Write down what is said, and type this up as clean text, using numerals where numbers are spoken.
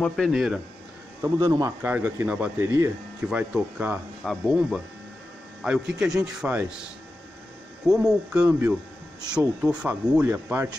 Uma peneira. Estamos dando uma carga aqui na bateria que vai tocar a bomba. Aí o que que a gente faz? Como o câmbio soltou fagulha, parte